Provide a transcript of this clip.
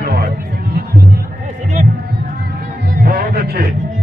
बहुत अच्छे।